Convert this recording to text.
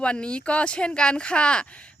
วันนี้ก็เช่นกันค่ะ